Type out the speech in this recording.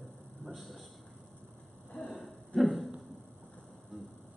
Μάλιστα.